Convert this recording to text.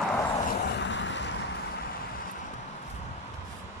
(no speech)